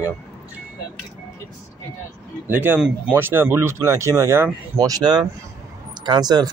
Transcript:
Lekin mashina bu luft bilan kelmagan. Mashina konditsioner.